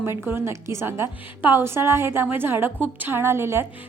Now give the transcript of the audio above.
Comment करून नक्की सांगा. पावसाळा आहे त्यामुळे झाडं खूप छान आलेले आहेत.